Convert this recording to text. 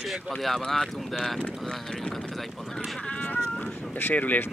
Hadilábon álltunk, de nagyon örülünk ennek az egy pontnak is. A sérülés.